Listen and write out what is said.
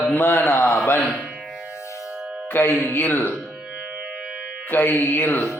பத்மநாபன். கையில், கையில்.